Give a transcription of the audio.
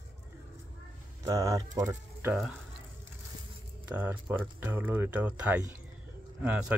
তারপরটা হলো এটাও থাই, সরি।